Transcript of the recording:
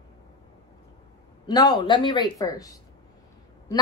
No, let me rate first.